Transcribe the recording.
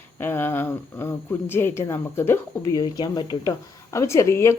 കുഞ്ചിയായിട്ട് നമുക്കിത് ഉപയോഗിക്കാൻ പറ്റും കേട്ടോ. അപ്പോൾ ചെറിയ